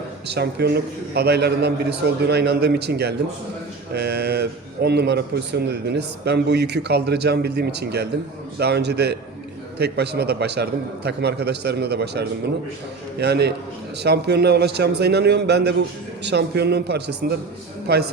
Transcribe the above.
Şampiyonluk adaylarından birisi olduğuna inandığım için geldim. 10 numara pozisyonda dediniz. Ben bu yükü kaldıracağımı bildiğim için geldim. Daha önce de tek başıma da başardım. Takım arkadaşlarımla da başardım bunu. Yani şampiyonluğa ulaşacağımıza inanıyorum. Ben de bu şampiyonluğun parçasında pay